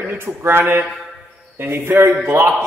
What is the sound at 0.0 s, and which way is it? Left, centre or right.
Mantra, right.